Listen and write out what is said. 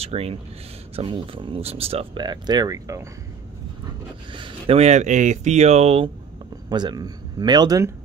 Screen. So move some stuff back. There we go. Then we have a Theo, was it Maledon?